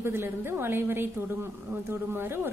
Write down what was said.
இருந்து வளைவரை தொடுமாறு ஒரு